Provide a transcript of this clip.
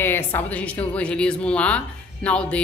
Sábado a gente tem um evangelismo lá na aldeia.